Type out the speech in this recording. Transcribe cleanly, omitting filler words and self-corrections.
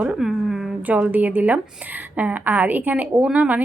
জল দিয়ে দিলাম। আর এখানে ও না মানে।